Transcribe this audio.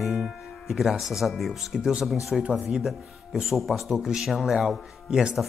E graças a Deus. Que Deus abençoe tua vida. Eu sou o pastor Cristiano Leal e esta